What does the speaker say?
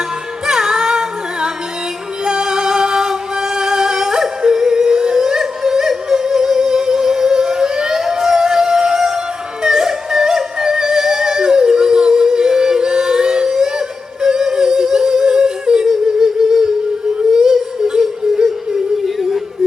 ทางมิงลง ลูกขึ้นมาบอกกับแม่พี่ลา แม่สิพาเมื่อบ้าน